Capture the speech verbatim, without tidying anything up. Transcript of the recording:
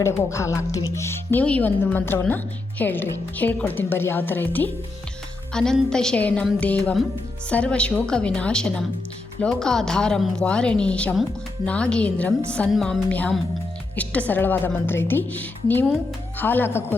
ಹೋಗಿ ಹಾಲು ಹಾಕ್ತೀವಿ. ನೀವು ಈ ಒಂದು ಮಂತ್ರವನ್ನು ಹೇಳ್ರಿ, ಹೇಳ್ಕೊಡ್ತೀನಿ ಬರ್ರಿ ಯಾವ ಥರ ಐತಿ. ಅನಂತಶಯನಂ ದೇವಂ ಸರ್ವಶೋಕ ವಿನಾಶನಂ ಲೋಕಾಧಾರಂ ವಾರಣೀಶಂ ನಾಗೇಂದ್ರಂ ಸನ್ಮಾಮ್ಯಹಂ. ಇಷ್ಟು ಸರಳವಾದ ಮಂತ್ರ ಐತಿ. ನೀವು ಹಾಲು ಹಾಕಕ್ಕೆ.